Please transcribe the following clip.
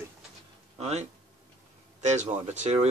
Alright, there's my material.